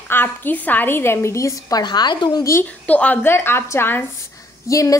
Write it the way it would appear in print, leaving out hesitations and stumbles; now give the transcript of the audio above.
आपकी सारी रेमेडीज पढ़ा दूंगी। तो अगर आप चांस ये मिस